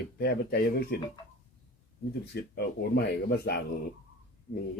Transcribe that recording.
แพร่ปัจจัยทั้งสิ้น มีลูกศิษย์โอนมาให้ก็มาสร้าง มี